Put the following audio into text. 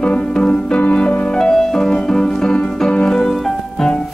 (no speech)